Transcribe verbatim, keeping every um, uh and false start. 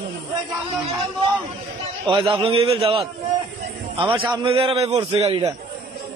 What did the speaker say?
ওই জাফলং এবার যাওয়াত আমার সামনে দিয়ে ভাই পড়ছে গাড়িটা।